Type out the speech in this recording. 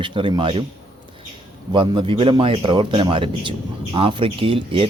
മിഷണറിമാരും വന്ന് വിപുലമായ പ്രവർത്തനം ആരംഭിച്ചു. ആഫ്രിക്കയിൽ.